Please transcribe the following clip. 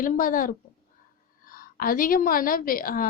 எலும்பாக தான் இருக்கும். அதிகமான.